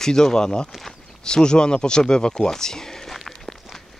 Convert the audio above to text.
Zlikwidowana, służyła na potrzeby ewakuacji.